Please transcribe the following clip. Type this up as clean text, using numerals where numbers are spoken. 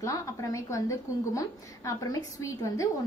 அப்புறமேக்கு வந்து குங்குமம், அப்புறமேக்கு ஸ்வீட் வந்து.